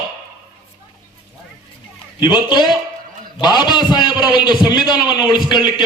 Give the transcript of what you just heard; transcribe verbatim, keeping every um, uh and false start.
ಇವತ್ತು ಬಾಬಾ ಸಾಹೇಬರ ಒಂದು ಸಂವಿಧಾನವನ್ನು ಉಳಿಸ್ಕೊಳ್ಳಿಕ್ಕೆ.